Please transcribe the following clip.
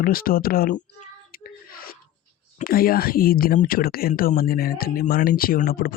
స్తోత్రాలు అయ్యా. ఈ దినం చూడక ఎంతోమంది నాయన తండ్రి మరణించి ఉన్నప్పుడు.